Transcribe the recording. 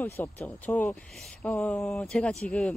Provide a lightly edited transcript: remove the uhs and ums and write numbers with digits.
수 없죠. 제가 지금.